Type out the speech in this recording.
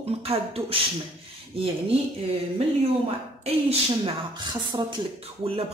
نقادو الشمع. يعني من اليوم اي شمعة خسرت لك ولا.